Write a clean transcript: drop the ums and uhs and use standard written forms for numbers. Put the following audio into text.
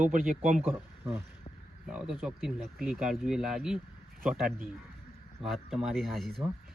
પડશે, એક કોમ કરો. હા. ના હોય તો ચોકથી નકલી કાળજુ એ લાગી ચોટાડી દઈએ. વાત તમારી હાચી છે હો.